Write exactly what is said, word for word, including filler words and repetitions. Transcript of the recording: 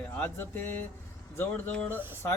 आज जर ते जवळजवळ साठ.